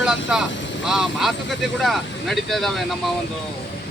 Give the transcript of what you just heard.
ಅಂತ ಆ ಮಾತುಕತೆ ಕೂಡ ನಡೀತಾ ಇದ್ದಾವೆ ನಮ್ಮ ಒಂದು.